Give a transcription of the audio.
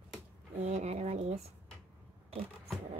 And another one is, okay, so.